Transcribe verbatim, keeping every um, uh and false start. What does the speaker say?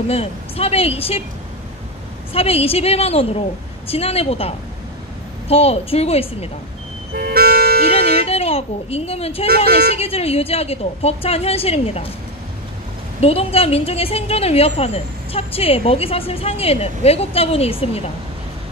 은 사백이십, 사백이십일만 원으로 지난해보다 더 줄고 있습니다. 일은 일대로 하고 임금은 최소한의 시기주를 유지하기도 벅찬 현실입니다. 노동자 민중의 생존을 위협하는 착취의 먹이사슬 상위에는 외국 자본이 있습니다.